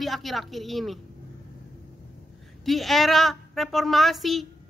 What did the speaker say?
Akhir-akhir ini. Di era reformasi.